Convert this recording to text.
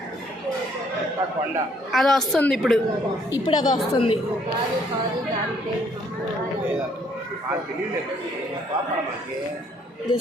కొండ. అది వస్తుంది ఇప్పుడు, ఇప్పుడు అది వస్తుంది. నాకు తెలియలేదు, కోపం మనకి.